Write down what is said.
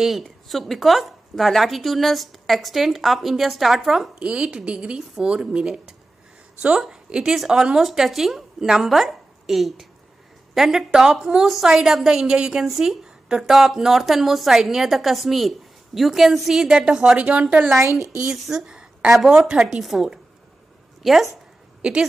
8. So because the latitudinal extent of India start from 8 degree 4 minute. So it is almost touching number 8. Then the topmost side of the India, you can see the top northernmost side near the Kashmir. You can see that the horizontal line is about 34. Yes, it is.